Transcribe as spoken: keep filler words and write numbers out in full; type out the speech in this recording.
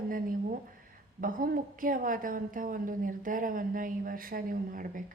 ನೀವು ಬಹುಮುಖ್ಯವಾದಂಥ ಒಂದು ನಿರ್ಧಾರವನ್ನು ಈ ವರ್ಷ ನೀವು ಮಾಡಬೇಕು.